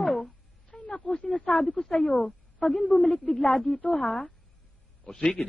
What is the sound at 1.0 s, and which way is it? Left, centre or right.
Speech, left.